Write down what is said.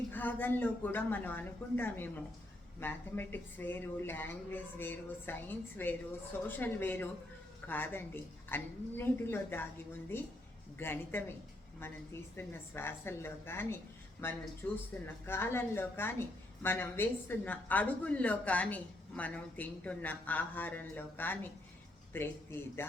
భాగంలో కూడా మనం అనుకుంటామేమో మ్యాథమెటిక్స్ వేరు, లాంగ్వేజ్ వేరు, సైన్స్ వేరు, సోషల్ వేరు. కాదండి, అన్నిటిలో దాగి ఉంది గణితమే. మనం తీస్తున్న శ్వాసల్లో కానీ, మనం చూస్తున్న కాలంలో కానీ, మనం వేస్తున్న అడుగుల్లో కానీ, మనం తింటున్న ఆహారంలో కానీ, ప్రతి.